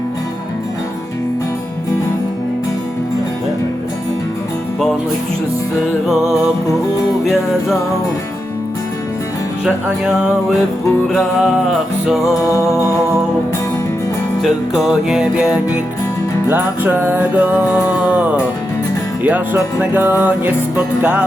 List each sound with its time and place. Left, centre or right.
6.1 s music: centre
9.6 s music: centre
12.0 s music: centre
12.4 s music: left
14.4 s music: centre
16.5 s music: right
19.8 s music: right